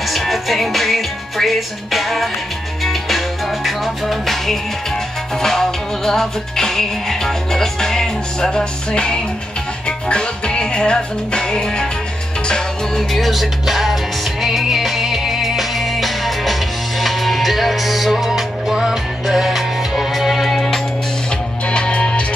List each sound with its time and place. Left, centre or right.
0.0 s music: centre
13.1 s music: centre
21.6 s music: centre